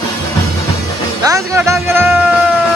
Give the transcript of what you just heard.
Dance करो, dance करो।